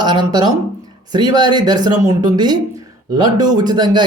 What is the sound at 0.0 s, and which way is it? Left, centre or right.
A man's voice, centre.